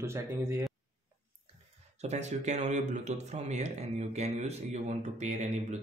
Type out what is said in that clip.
Setting is here. So friends, you can on your Bluetooth from here and you can use, you want to pair any Bluetooth.